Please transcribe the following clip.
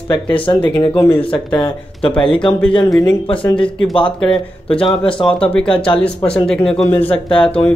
Expectation देखने को मिल सकते हैं। तो पहली comparison winning percentage की बात करें तो जहां पे साउथ अफ्रीका 40% देखने को मिल सकता है, तो वहीं।